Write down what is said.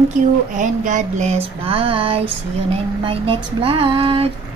Thank you and God bless. Bye. See you in my next vlog.